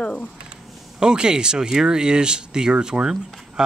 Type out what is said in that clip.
Okay, so here is the earthworm.